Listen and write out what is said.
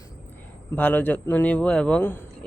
ভালো যত্ন নিব এবং।